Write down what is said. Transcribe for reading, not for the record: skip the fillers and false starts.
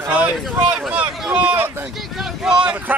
Drive, Mark, drive!